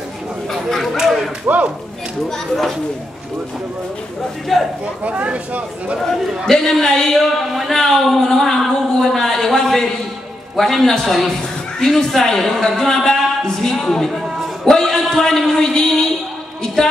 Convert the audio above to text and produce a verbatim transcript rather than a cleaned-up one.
De namna hiyo mwanao mwana wangu na ewaveri wa hemna sharifu inu sayo ngajamba zikume wai Antoine Muhidini.